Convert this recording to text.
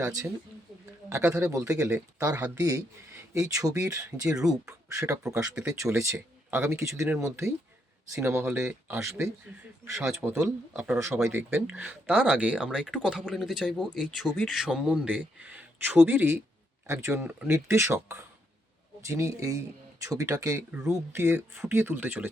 আছেন। একাধারে বলতে গেলে তার হাত দিয়েই এই ছবির যে রূপ সেটা প্রকাশ পেতে চলেছে। আগামী কিছুদিনের মধ্যেই সিনেমা হলে আসবে সাজবদল, আপনারা সবাই দেখবেন। তার আগে আমরা একটু কথা বলে নিতে চাইব এই ছবির সম্বন্ধে। ছবিরই একজন নির্দেশক, যিনি এই ছবিটাকে রূপ দিয়ে ফুটিয়ে তুলতে চলেছেন।